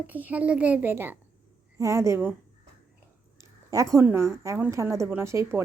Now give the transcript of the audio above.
খেলা দেবে না? হ্যাঁ দেবো, এখন না, এখন খেলনা দেবো না, সেই পরে।